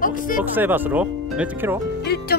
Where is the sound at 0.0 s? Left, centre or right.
Left.